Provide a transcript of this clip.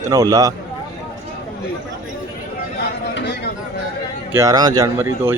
Dhanaula, 11 January.